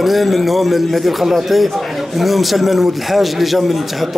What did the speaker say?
منهم المهدي الخلاطي، منهم سلمان ولد الحاج اللي جا من اتحاد.